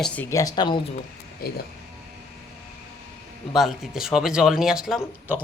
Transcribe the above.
এসছি, গ্যাসটা মুছবো। এই দেখো বালতিতে সবে জল নিয়ে আসলাম তখন।